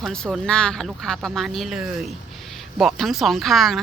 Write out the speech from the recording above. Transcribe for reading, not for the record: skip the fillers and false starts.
คอนโซลหน้าค่ะ ลูกค้าประมาณนี้เลย เบาะทั้งสองข้างนะ